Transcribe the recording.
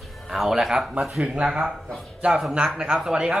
เอาละครับ มาถึงแล้วครับกับเจ้าสำนักนะครับ สวัสดีครับ